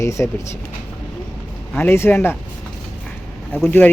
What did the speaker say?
ലേസെ പിടിച്ച്. ആ ലേസ് വേണ്ട, അത് കുഞ്ചു.